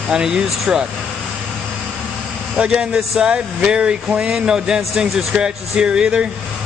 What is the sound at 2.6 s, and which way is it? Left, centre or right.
Speech, centre.